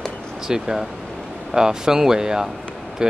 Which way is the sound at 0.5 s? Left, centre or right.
Centre.